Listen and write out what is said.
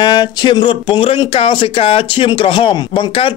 ឈាមរត់ ពង្រឹងកោសិកាឈាមក្រហម បង្កើត។